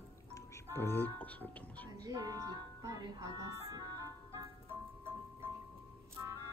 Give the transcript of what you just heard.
引っ張り合いっこすると面白い。かじる、引っ張る、剥がす。